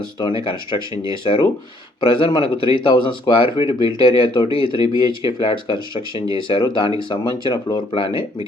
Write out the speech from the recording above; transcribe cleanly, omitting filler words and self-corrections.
తోనే కన్స్ట్రక్షన్ చేశారు. ప్రజెంట్ మనకు 3000 square feet built area తోటి 3 BHK flats construction చేశారు. దానికి సంబంధించిన ఫ్లోర్ ప్లానే మీకు.